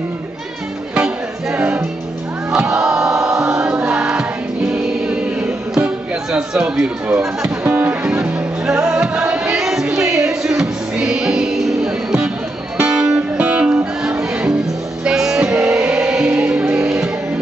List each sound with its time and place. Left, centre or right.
0.9 s music: centre
6.3 s chatter: centre
7.6 s music: right